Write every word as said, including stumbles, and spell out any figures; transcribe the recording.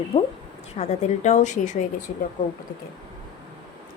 সাদা তেলটাও শেষ হয়ে গেছিলো কৌটো থেকে।